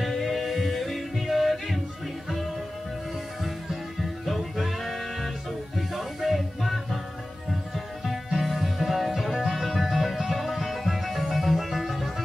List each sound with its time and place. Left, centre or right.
0.0 s music: centre
4.3 s music: centre